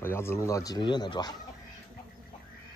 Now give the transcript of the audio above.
把鸭子弄到集中院来抓。